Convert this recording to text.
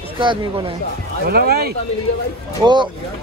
इसका आदमी कौन है? बोलो भाई। वो।